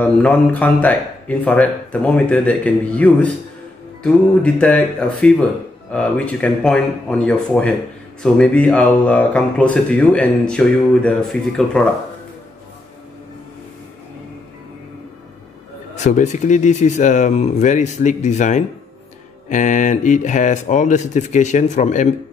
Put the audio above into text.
Non-contact infrared thermometer that can be used to detect a fever, which you can point on your forehead. So maybe I'll come closer to you and show you the physical product. So basically this is a very sleek design, and it has all the certification from